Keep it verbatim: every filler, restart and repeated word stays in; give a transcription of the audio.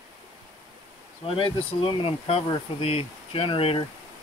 So I made this aluminum cover for the generator.